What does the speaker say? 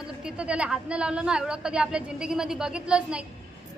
मतलब तिथं त्याला हात नाही लावलं ना, एवढं कधी आपल्या जिंदगीमध्ये बघितलंच नाही.